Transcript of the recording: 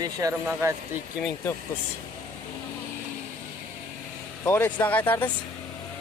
5,5dan qaytibdi 2009. To'g'ri, nechidan qaytardingiz?